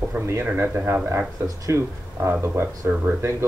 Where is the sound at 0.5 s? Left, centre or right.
Right.